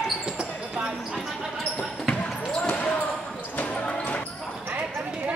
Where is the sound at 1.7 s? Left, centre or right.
Left.